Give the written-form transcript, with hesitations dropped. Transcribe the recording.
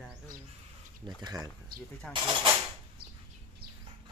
เออ น่าจะห่าง อยู่ที่ช่างเชือก